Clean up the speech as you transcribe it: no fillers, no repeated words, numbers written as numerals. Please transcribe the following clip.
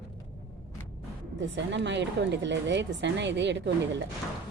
இது செனமா எடுக்க வேண்டியதில்லை. இது செனை, இது எடுக்க வேண்டியதில்லை.